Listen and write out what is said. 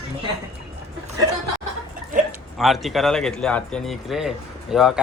आरती करायला घेतली आरती आणि इकडे. जेव्हा.